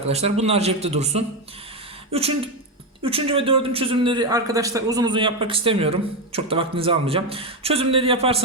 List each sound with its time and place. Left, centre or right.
0.1 s a man's voice: centre